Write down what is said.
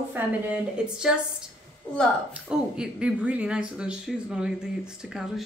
Feminine. It's just love. Oh, it'd be really nice with those shoes, Molly, the staccato.